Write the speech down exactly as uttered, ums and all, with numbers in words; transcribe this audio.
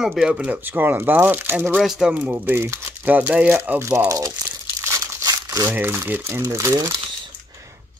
We'll be opening up Scarlet and Violet, and the rest of them will be Paldea Evolved. Go ahead and get into this.